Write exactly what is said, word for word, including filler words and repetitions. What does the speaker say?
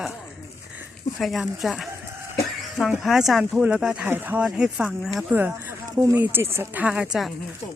พยายามจะ ฟังพระอาจารย์พูดแล้วก็ถ่ายทอดให้ฟังนะคะเผื่อผู้มีจิตศรัทธาจะ